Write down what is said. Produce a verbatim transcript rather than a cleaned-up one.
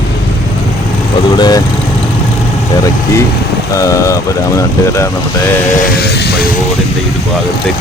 അപ്പോൾ അതിവിടെ ഇറക്കി. അപ്പോൾ രാമനാട്ടുകര നമ്മുടെ ഫ്ലൈ ഓവറിന്റെ ഈ ഒരു ഭാഗത്തേക്ക്.